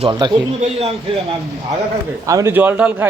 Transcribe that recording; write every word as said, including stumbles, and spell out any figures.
জলটা খেয়ে আমি একটু জল টল খাই।